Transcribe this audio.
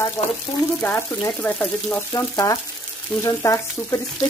Agora o pulo do gato, né, que vai fazer do nosso jantar um jantar super especial.